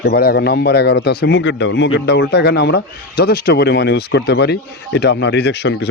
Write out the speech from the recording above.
এবার নাম্বার 11-তে আছে মুগের ডাউল। মুগের ডাউলটা এখানে আমরা যথেষ্ট পরিমাণে ইউজ করতে পারি, এটা আপনার রিজেকশন কিছু।